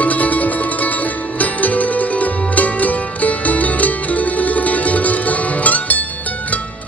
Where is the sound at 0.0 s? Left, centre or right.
Left.